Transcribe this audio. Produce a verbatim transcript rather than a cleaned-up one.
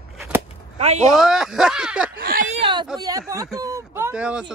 Aí, ó. Aí, ó, as mulheres botam o banco Até ela.